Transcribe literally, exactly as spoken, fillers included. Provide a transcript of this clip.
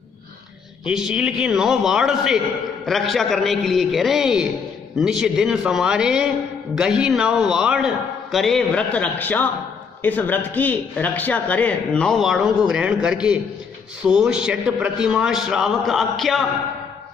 ये शील की नौ वाड़ से रक्षा करने के लिए कह रहे हैं ये। निश दिन समारे गही नौ वाड़ करे व्रत रक्षा, इस व्रत की रक्षा करे नौ वाड़ों को ग्रहण करके। सो षट प्रतिमा श्रावक आख्या।